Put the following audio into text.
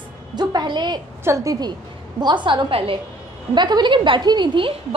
जो पहले चलती थी बहुत सालों पहले, मैं कभी लेकिन बैठी नहीं थी।